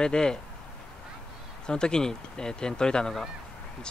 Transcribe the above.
れで、その時に点取れたのが一